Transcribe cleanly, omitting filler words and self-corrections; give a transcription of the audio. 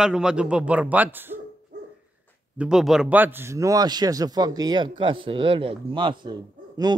Numai după bărbat. După bărbat, nu așa să facă ea casă, alea, masă. Nu.